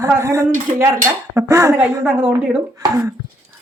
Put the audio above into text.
നമ്മൾ അങ്ങനൊന്നും ചെയ്യാറില്ല. പെട്ടെന്ന് കൈ കൊണ്ട് അങ്ങ് തോണ്ടിയിടും.